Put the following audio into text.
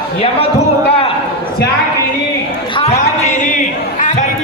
యమధూత శాకిని శాకిని.